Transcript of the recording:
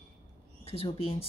Because we'll be in